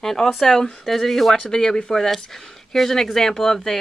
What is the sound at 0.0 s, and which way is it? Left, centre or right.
Speech, centre.